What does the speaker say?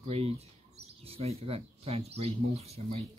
Breed the snake. I don't plan to breed morphs and make